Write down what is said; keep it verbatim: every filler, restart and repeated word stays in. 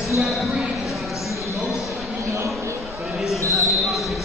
Two out of three, as I'm assuming most of you know, but it is, it is an